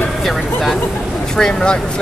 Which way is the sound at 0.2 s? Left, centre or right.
Centre.